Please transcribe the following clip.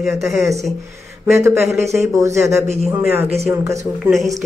जाता है ऐसे। मैं तो पहले से ही बहुत ज़्यादा बिजी हूँ, मैं आगे से उनका सूट नहीं।